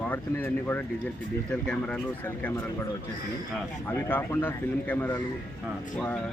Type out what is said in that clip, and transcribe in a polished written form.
వాడుతున్నది కూడా డిజిటల్ కెమెరాలు, సెల్ కెమెరాలు కూడా వచ్చేసినాయి. అవి కాకుండా ఫిల్మ్ కెమెరాలు.